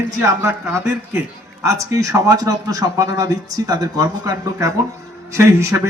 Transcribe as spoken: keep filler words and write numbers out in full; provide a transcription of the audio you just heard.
যে আমরা কাদেরকে আজকে এই সমাজরত্ন সম্মাননা দিচ্ছি, তাদের কর্মকাণ্ড কেমন সেই হিসেবে।